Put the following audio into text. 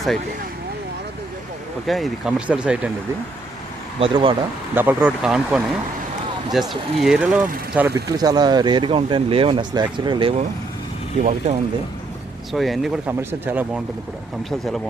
Site. Okay, ఇది commercial site అండి. ఇది మధురవాడ డబల్ రోడ్ కానుకొని జస్ట్ ఈ ఏరియాలో చాలా బిట్లు చాలా రేర్గా ఉంటాయండి, లేవండి అసలు యాక్చువల్గా లేవు. ఇది ఒకటే ఉంది. సో ఇవన్నీ కూడా కమర్షియల్ చాలా బాగుంటుంది కూడా, కమర్షియల్ చాలా బాగుంటుంది.